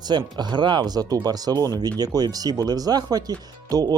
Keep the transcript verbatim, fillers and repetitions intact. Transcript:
Гравцем грав за ту Барселону, від якої всі були в захваті, то.